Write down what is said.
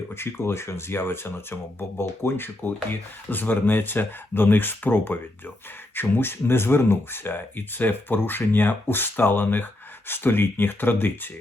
Очікували, що він з'явиться на цьому балкончику і звернеться до них з проповіддю. Чомусь не звернувся, і це в порушення усталених столітніх традицій.